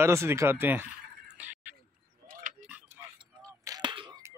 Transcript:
से दिखाते हैं।